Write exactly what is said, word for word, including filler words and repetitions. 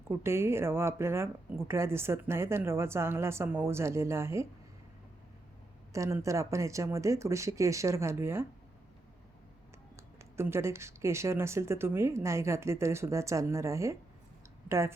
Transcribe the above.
कुठेही रवा आपल्याला गुठळ्या दिसत नाहीत आणि रवा चांगला असा मऊ झालेला आहे. त्यानंतर आपण ह्याच्यामध्ये थोडीशी केशर घालूया. तुमच्याकडे केशर नसेल तर तुम्ही नाही घातली तरीसुद्धा चालणार आहे. ड्राय.